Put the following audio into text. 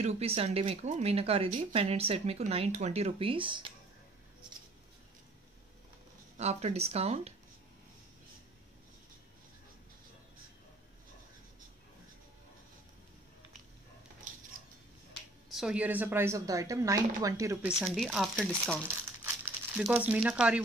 Rupees అండి మీకు మీనకారిది pendant set మీకు 920 rupees after discount. So here is the price of the item, 920 rupees అండి after discount. Because meenakari.